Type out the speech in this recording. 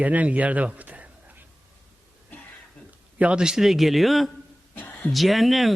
Cehennem yerde bak muhteremler. Bir hadiste de geliyor. Cehennem.